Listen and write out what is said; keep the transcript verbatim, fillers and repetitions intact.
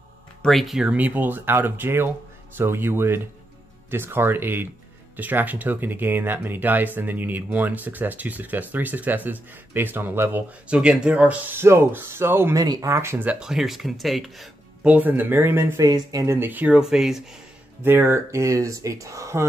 Break your meeples out of jail. So you would discard a distraction token to gain that many dice, and then you need one success, two success, three successes based on the level. So again, there are so, so many actions that players can take, both in the Merrymen phase and in the hero phase. There is a ton.